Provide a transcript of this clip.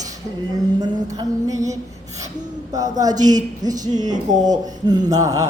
삶은 강냉이 한 바가지 드시고 나.